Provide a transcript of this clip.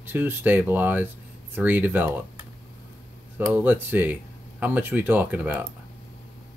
2 stabilize, 3 develop. So let's see, how much are we talking about?